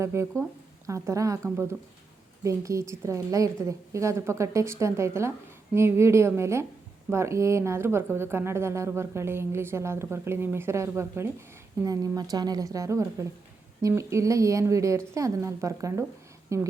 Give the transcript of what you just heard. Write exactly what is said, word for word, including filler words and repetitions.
ಬೇಕು ಆ ಥರ ಹಾಕೊಬೋದು. ಬೆಂಕಿ ಚಿತ್ರ ಎಲ್ಲ ಇರ್ತದೆ. ಈಗ ಅದ್ರ ಪಕ್ಕ ಟೆಕ್ಸ್ಟ್ ಅಂತ ಐತಲ್ಲ, ನೀವು ವೀಡಿಯೋ ಮೇಲೆ ಬರ್ ಏನಾದರೂ ಬರ್ಕೋಬೋದು. ಕನ್ನಡದಲ್ಲಾದ್ರು ಬರ್ಕೊಳ್ಳಿ, ಇಂಗ್ಲೀಷಲ್ಲಾದರೂ ಬರ್ಕೊಳ್ಳಿ, ನಿಮ್ಮ ಹೆಸರಾದ್ರು ಬರ್ಕೊಳ್ಳಿ, ಇನ್ನು ನಿಮ್ಮ ಚಾನೆಲ್ ಹೆಸರಾದ್ರು ಬರ್ಕೊಳ್ಳಿ. ನಿಮ್ಮ ಇಲ್ಲ ಏನು ವೀಡಿಯೋ ಇರ್ತದೆ ಅದನ್ನು ಅಲ್ಲಿ ಬರ್ಕೊಂಡು ನಿಮಗೆ.